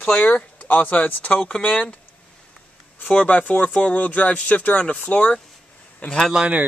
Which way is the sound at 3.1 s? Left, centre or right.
Left.